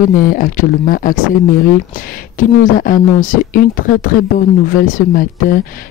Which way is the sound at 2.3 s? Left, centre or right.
Left.